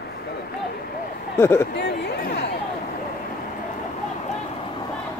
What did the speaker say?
Damn, yeah.